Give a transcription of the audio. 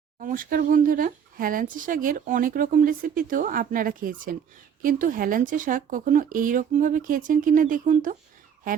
নমস্কার বন্ধুরা, হেলাঞ্চে শাকের অনেক রকম রেসিপি তো আপনারা খেয়েছেন, কিন্তু হেলাঞ্চে শাক কখনো এই রকমভাবে খেয়েছেন কিনা দেখুন তো।